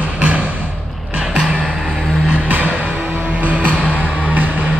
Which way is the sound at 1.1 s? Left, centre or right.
Right.